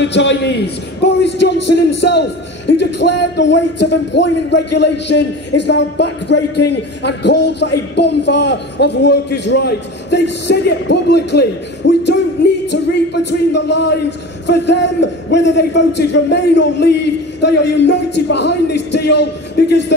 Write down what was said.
The Chinese. Boris Johnson himself, who declared the weight of employment regulation is now backbreaking and called for a bonfire of workers' rights. They've said it publicly. We don't need to read between the lines. For them, whether they voted Remain or Leave, they are united behind this deal because they